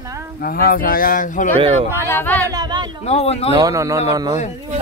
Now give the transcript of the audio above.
Ajá, o sea, ya solo Pero No, vos no. No, no, no, no, no.